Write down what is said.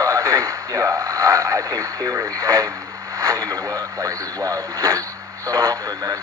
I think, yeah, I think fear and shame in the workplace as well, because so often mental